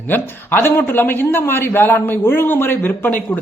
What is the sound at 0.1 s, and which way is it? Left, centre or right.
A man's voice, left.